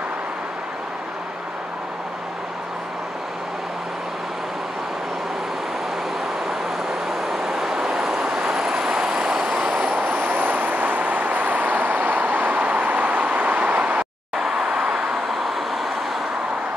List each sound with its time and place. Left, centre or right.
7.1 s vehicle: centre
9.5 s vehicle: right
9.8 s vehicle: right
14.3 s vehicle: centre